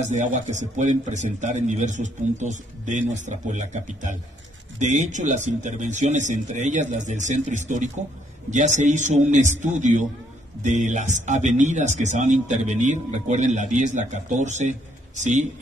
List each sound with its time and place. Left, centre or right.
0.1 s speech: right